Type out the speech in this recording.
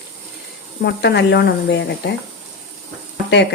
മുട്ട നല്ലോണം ഒന്ന് വേകട്ടെ. മുട്ടയൊക്കെ.